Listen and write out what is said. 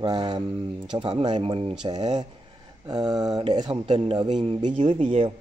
Và sản phẩm này mình sẽ để thông tin ở bên dưới video.